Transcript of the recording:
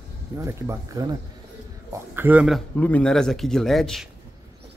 E olha que bacana. Ó, câmera, luminárias aqui de LED.